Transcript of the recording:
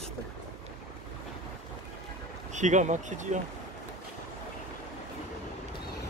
기가 막히지요.